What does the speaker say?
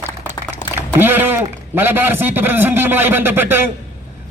ഈ ഒരു മലബാർ സീറ്റ് പ്രതിസന്ധിയുമായി ബന്ധപ്പെട്ട്.